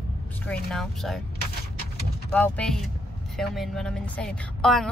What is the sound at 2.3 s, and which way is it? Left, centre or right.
A woman's voice, centre.